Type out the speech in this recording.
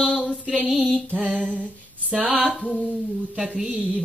Skrenite sa puta krivog.